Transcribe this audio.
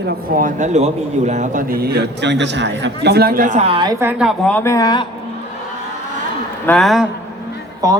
ละครนั้นหรือว่ามีอยู่แล้วตอนนี้ เดี๋ยวกำลังจะฉายครับ กำลังจะฉายแฟนคลับพร้อมไหมฮะ นะพร้อม.